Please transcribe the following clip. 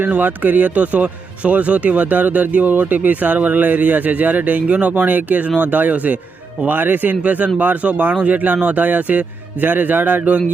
વાત કરીએ તો 1600થી વધારે દર્દીઓ ઓટીપી સારવાર લઈ રહ્યા છે, જ્યારે ડેન્ગ્યુનો પણ એક કેસ નોંધાયો છે. વાયરસ ઇન્ફેક્શન 1292 જેટલા નોંધાયા છે, જ્યારે ઝાડા.